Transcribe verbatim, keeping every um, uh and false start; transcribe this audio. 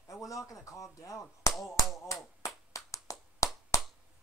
And we're not gonna calm down. Oh, oh, oh.